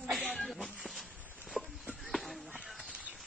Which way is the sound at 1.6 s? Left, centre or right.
Right.